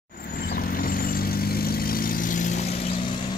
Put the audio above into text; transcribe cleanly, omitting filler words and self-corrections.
(no speech)